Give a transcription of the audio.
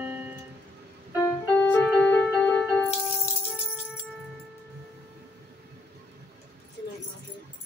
Good night, Madre.